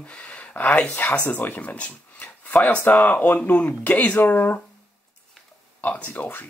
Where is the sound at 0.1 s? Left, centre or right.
Left.